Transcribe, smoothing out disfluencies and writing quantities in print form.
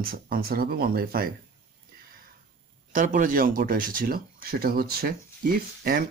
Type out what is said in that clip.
Answer হবে 1/5। তারপরে যে অঙ্কটা এসেছিল সেটা হচ্ছে if m